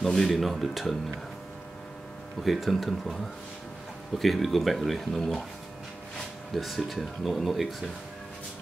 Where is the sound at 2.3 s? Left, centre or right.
Centre.